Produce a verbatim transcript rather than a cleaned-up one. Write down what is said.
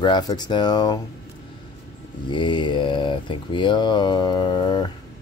Graphics now. Yeah, I think we are.